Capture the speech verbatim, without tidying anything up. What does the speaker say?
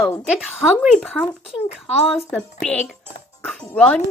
Did Hungry Pumpkin cause the big crunch?